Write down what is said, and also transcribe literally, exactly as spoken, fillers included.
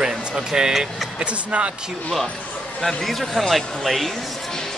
Okay? It's just not a cute look. Now these are kind of like glazed.